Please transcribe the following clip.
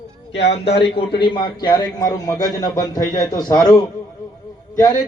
કે આ અંધારી કોટડીમાં ક્યારેક મારું મગજ ન બંધ થઈ જાય તો સારું. ત્યારે.